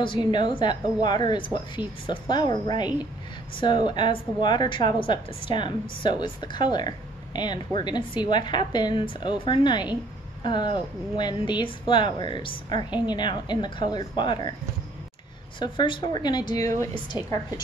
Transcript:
You know that the water is what feeds the flower, right? So as the water travels up the stem, so is the color. And we're going to see what happens overnight when these flowers are hanging out in the colored water. So first what we're going to do is take our pitcher.